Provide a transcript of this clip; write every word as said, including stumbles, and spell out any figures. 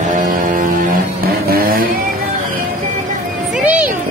Three.